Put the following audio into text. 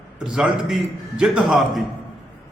رزلٹ دی، جت ہار دی۔